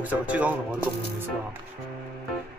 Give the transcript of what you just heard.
きさが違うのもあると思うんですが。